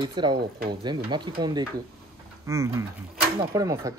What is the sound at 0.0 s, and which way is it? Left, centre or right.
Speech, centre.